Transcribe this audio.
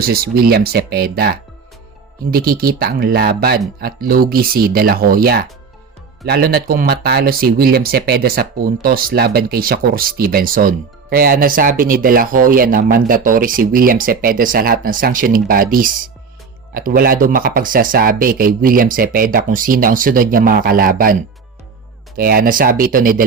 Vs William Zepeda. Hindi kikita ang laban at lugi si De La Hoya. Lalo na't kung matalo si William Zepeda sa puntos laban kay Shakur Stevenson. Kaya nasabi ni De La Hoya na mandatory si William Zepeda sa lahat ng sanctioning bodies. At wala daw makapagsasabi kay William Zepeda kung sino ang sunod niya mga kalaban. Kaya nasabi ito ni De